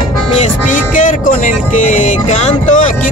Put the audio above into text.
Mi speaker con el que canto, aquí.